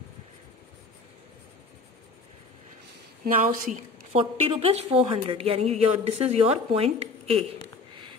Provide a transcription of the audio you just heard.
Now see, 40 rupees 400, यानी this is your point A.